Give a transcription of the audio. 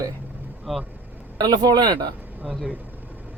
ആ. ഫോളോ ചെയ്യട്ടാ. ആ, ശരി.